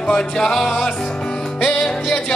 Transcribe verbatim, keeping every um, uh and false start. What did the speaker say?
Put your horse, if you.